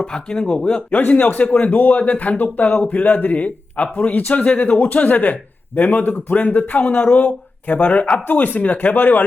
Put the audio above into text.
바뀌는 거고요. 연신내 역세권에 노후화된 단독 다가구 빌라들이 앞으로 2000세대에서 5000세대 매머드 브랜드 타운화로 개발을 앞두고 있습니다. 개발이